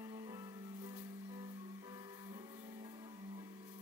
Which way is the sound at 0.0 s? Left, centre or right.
Centre.